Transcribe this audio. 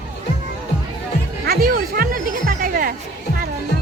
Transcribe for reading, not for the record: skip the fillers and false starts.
হাদিউর সামনের দিকে তাকাইবে।